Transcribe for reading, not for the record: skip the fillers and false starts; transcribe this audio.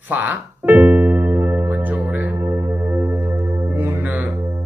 Fa maggiore, un